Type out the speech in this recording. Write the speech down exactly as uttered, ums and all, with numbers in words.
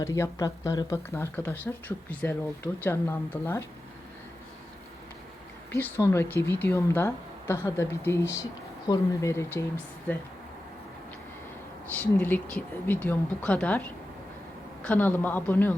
Yaprakları bakın arkadaşlar, çok güzel oldu, canlandılar. Bir sonraki videomda daha da bir değişik formül vereceğim size. Şimdilik videom bu kadar. Kanalıma abone